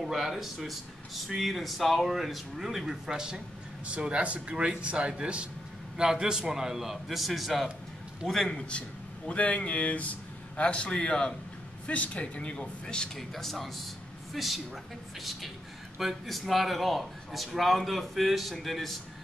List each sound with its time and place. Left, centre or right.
0.0 s a man's voice: centre
8.5 s speech: left
13.3 s speech: centre
16.0 s speech: centre